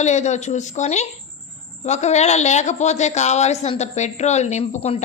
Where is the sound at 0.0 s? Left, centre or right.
Left.